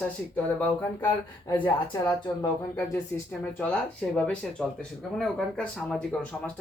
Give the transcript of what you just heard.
শিখতে পারে বা ওখানকার যে আচার আচরণ বা ওখানকার যে সিস্টেমে চলা, সেভাবে সে চলতে শুরু করে, মানে ওখানকার সামাজিকরণ, সমাজটা।